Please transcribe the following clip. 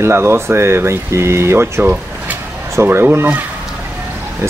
La 1228/1.